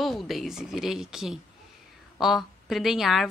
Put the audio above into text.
Oh, Daisy, virei aqui. Ó, prender em árvore.